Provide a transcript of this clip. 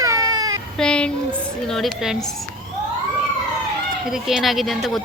Friends, ನೋಡಿ friends, ಇದಕ್ಕೆ ಏನಾಗಿದೆ ಅಂತ.